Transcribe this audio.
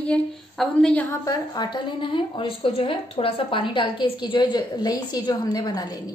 है। अब हमने यहाँ पर आटा लेना है और इसको जो है थोड़ा सा पानी डाल के इसकी जो है लई सी जो हमने बना लेनी।